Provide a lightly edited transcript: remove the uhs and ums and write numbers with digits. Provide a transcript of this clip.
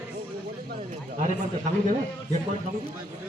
अरे पण सांगू दे ना, एक पॉईंट सांगू दे.